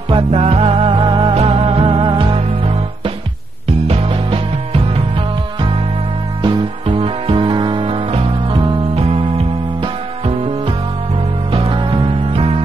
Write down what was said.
Patan.